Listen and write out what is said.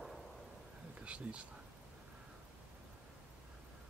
Jaka śliczna.